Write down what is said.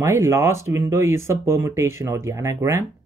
My last window is a permutation or the anagram.